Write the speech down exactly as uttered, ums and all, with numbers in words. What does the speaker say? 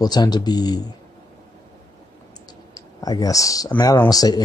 Tend to be, I guess, I mean, I don't want to say